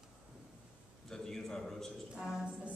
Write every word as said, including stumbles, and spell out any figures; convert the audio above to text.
Is that the Unified Road System? Uh,